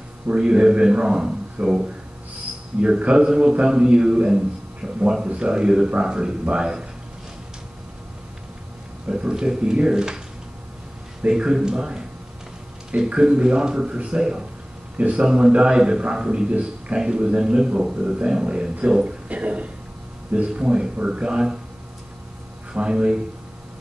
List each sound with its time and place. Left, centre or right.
0.3 s a man's voice: centre
4.8 s a sound: centre
5.2 s a man's voice: right
9.1 s a man's voice: centre
11.2 s a man's voice: centre
19.0 s a sound: right
20.4 s a man's voice: centre
22.7 s a man's voice: centre